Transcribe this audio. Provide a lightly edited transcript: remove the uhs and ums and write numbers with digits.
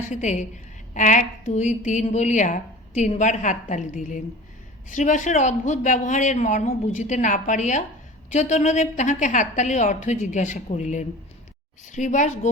আসিতে 1 2 3 বলিয়া তিনবার হাততালি দিলেন। শ্রীবাসের অদ্ভুত ব্যবহারের মর্ম বুঝিতে না পারিয়া চৈতন্যদেব তাহাকে হাততালির অর্থ জিজ্ঞাসা করিলেন। শ্রীবাস।